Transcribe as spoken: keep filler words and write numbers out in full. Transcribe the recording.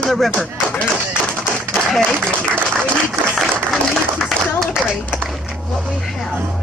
The river. Okay? We need to, we need to celebrate what we have.